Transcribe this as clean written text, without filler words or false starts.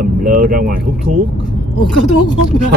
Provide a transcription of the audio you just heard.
Lơ ra ngoài hút thuốc. Ủa, có thuốc hút.